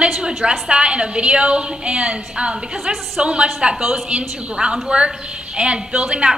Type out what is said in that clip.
To address that in a video, and because there's so much that goes into groundwork and building that.